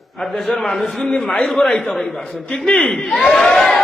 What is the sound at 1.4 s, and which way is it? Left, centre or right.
Speech, centre.